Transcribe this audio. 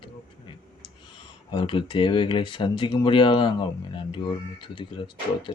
தகப்பனே, அவர்கள் தேவைகளை சந்திக்கும்படியாக நாங்கள் உம்மை நன்றியோடு உம்மை துதிக்கிற ஸ்தோத்திரம்.